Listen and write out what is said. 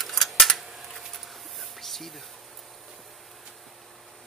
La piscina.